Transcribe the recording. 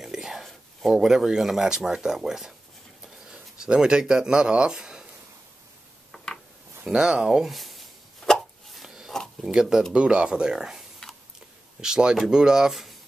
Or whatever you're going to matchmark that with. So then we take that nut off. Now you can get that boot off of there. You slide your boot off.